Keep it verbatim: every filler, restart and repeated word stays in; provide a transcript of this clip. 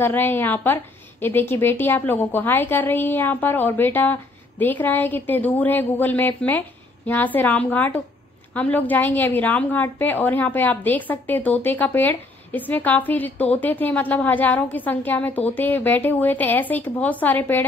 कर रहे हैं यहाँ पर। ये देखिए बेटी आप लोगों को हाई कर रही है यहाँ पर, और बेटा देख रहा है कितने दूर है गूगल मैप में यहाँ से रामघाट। हम लोग जाएंगे अभी रामघाट पे। और यहाँ पे आप देख सकते हैं तोते का पेड़, इसमें काफी तोते थे, मतलब हजारों की संख्या में तोते बैठे हुए थे। ऐसे ही बहुत सारे पेड़।